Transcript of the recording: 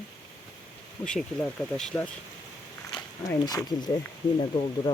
Bu şekilde arkadaşlar. Aynı şekilde yine dolduralım.